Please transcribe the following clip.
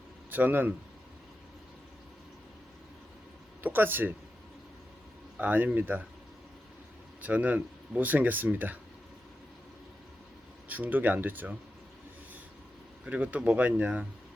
저는 똑같이 아닙니다. 저는 못생겼습니다. 중독이 안 됐죠. 그리고 또 뭐가 있냐.